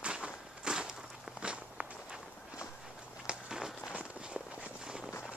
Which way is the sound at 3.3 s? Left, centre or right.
Centre.